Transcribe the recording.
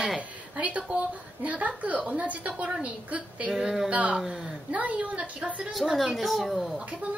割とこう長く同じところに行くっていうのがないような気がするんだけど、そうなんですよ。あけぼの。